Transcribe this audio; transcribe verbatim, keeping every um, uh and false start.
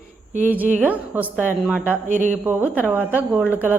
ఈజీగా వస్తాయన్నమాట, ఇరిగిపోవు. తర్వాత గోల్డ్ కలర్.